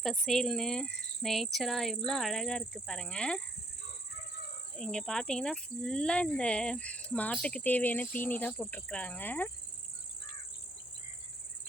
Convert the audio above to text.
பசேல்னு நேச்சராக எவ்வளோ அழகாக இருக்குது பாருங்கள். இங்கே பார்த்தீங்கன்னா ஃபுல்லாக இந்த மாட்டுக்கு தேவையான தீனி தான் போட்டிருக்குறாங்க.